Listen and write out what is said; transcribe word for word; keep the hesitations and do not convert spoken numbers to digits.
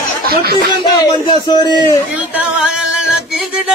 கொட்டி வந்தா மஞ்சா சோறு.